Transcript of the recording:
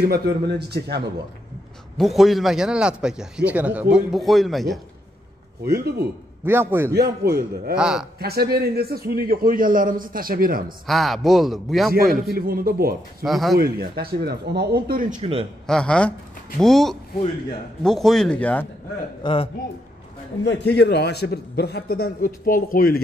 24 million jicha kami bor. Bu qo'yilmagan, Latif aka, hech qanaqa. Bu qo'yilmagan. Qo'yildi bu. Bu ham qo'yildi. Bu ham qo'yildi. Ha. Tashlab bering desa, suniga qo'yganlarimizni tashlab beramiz. Ha, bo'ldi. Bu ham qo'yildi. Telefonida bor. Suni qo'yilgan. Tashlab beramiz. Ona 14-kuni. Ha. Bu qo'yilgan. Bu qo'yilgan. Ha. Bu undan keyinroq, shu bir haftadan o'tib qoldi qo'yilgan.